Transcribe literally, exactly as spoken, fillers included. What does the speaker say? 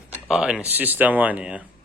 Aynı sistem aynı ya.